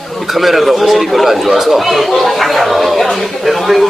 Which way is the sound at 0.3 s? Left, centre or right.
Centre.